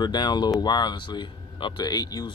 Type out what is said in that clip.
Download wirelessly up to 8 users.